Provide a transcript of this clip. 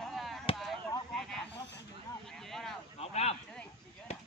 1-5.